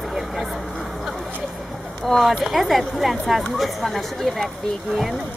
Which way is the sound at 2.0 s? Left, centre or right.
Centre.